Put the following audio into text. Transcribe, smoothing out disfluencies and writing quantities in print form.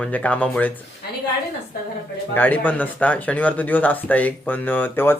म्हणजे कामामुळेच. आणि गाडी नसता घराकडे. गाडी पण नसता. शनिवार तो दिवस असता एक, पण तेव्हाच.